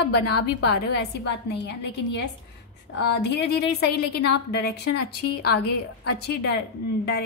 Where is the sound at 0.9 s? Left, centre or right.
Left.